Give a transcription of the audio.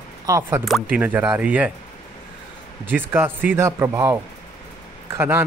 आफत बनती नजर आ रही है, जिसका सीधा प्रभाव खदान।